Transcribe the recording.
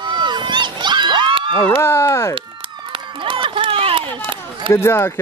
All right. Nice. Good job.